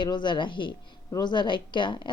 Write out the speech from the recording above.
রোজা রাহি, রোজা রাইখা।